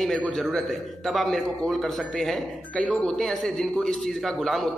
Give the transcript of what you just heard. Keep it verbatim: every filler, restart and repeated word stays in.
मेरे को ज़रूरत है, तब आप मेरे को कॉल कर सकते हैं। कई लोग होते हैं ऐसे जिनको इस चीज़ का गुलाम होता।